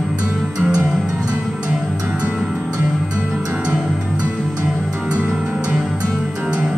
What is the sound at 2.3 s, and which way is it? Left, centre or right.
Music, centre.